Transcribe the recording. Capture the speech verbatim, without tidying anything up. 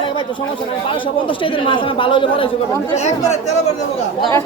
ভাই তো সমস্যা নাই, বারোশো পঞ্চাশ টাকা মাছ আমি ভালো হলে বড়াইশো করবেন। একবারে তেরো বার দেবো।